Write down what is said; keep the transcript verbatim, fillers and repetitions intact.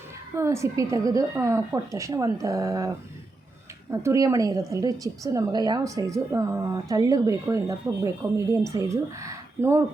ಸಿಪ್ಪೆ ತೆಗೆದು ಕೊಟ್ಟ ತಕ್ಷಣ ಒಂದು ತುರಿಯ ಮಣೆ ಇರುತ್ತಲ್ಲ ರೀ, ಚಿಪ್ಸು ನಮ್ಗೆ ಯಾವ ಸೈಜು ತೆಳ್ಳಗೆ ಬೇಕೋ ಏನು ದಪ್ಪಗೆ ಬೇಕೋ, ಮೀಡಿಯಮ್ ಸೈಜು ನೋಡಿ.